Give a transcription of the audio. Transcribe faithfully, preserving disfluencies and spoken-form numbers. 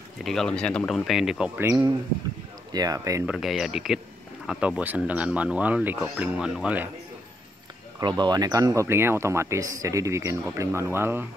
Jadi kalau misalnya teman-teman pengen dikopling ya, pengen bergaya dikit atau bosen dengan manual, dikopling manual ya. Kalau bawaannya kan koplingnya otomatis, jadi dibikin kopling manual.